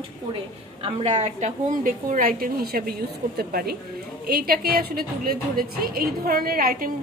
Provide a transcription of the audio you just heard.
করে আমরা একটা home decor item হিসাবে ইউজ করতে পারি, এইটাকে আসলে তুলে ধরেছি। এই ধরনের আইটেম।